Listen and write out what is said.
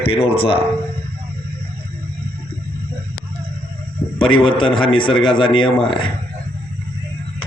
पेनूरचा. परिवर्तन हा निसर्गाचा नियम आहे.